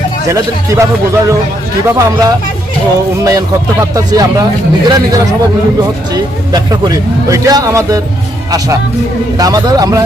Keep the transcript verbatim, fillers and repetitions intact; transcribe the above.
জেলেদের কিভাবে বোঝালো, কিভাবে আমরা ও, উন্নয়ন করতে পারতেছি, আমরা নিজেরা নিজেরা স্বাবলম্বী হচ্ছি, ব্যবসা করি, ওইটা আমাদের আশা। এটা আমাদের আমরা।